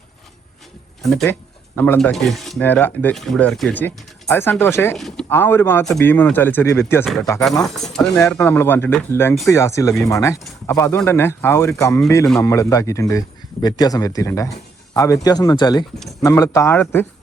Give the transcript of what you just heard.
എന്നിട്ട് നമ്മളെന്താക്കി, നേരെ ഇത് ഇവിടെ ഇറക്കി വെച്ച്. അതേ സ്ഥാനത്ത് പക്ഷേ ആ ഒരു ഭാഗത്തെ ബീം എന്ന് വെച്ചാൽ ചെറിയ വ്യത്യാസം കേട്ടോ. കാരണം അത് നേരത്തെ നമ്മൾ പറഞ്ഞിട്ടുണ്ട് ലെങ്ത് ജാസ്തിയുള്ള ബീമാണേ. അപ്പോൾ അതുകൊണ്ട് തന്നെ ആ ഒരു കമ്പിയിലും നമ്മൾ എന്താക്കിയിട്ടുണ്ട്, വ്യത്യാസം വരുത്തിയിട്ടുണ്ട്. ആ വ്യത്യാസം എന്ന് വെച്ചാൽ നമ്മൾ താഴത്ത്